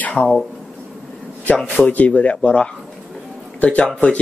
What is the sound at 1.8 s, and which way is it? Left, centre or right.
Speech, left.